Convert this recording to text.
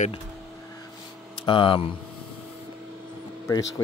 Basically.